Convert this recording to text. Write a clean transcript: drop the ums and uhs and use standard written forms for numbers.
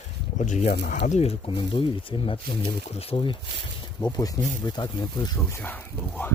Отже, я нагадую, рекомендую і цим методом я використовую, бо по снігу би так не пройшовся довго.